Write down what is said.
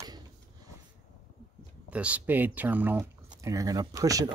the spade terminal and you're going to push it